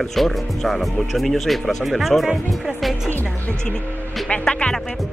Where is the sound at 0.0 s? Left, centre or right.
Centre.